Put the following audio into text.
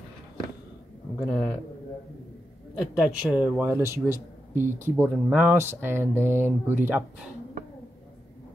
I'm gonna attach a wireless USB keyboard and mouse and then boot it up.